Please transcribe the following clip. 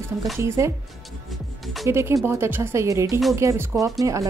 किस्म का चीज़ है। ये देखें बहुत अच्छा सा ये रेडी हो गया। अब इसको आपने अलग।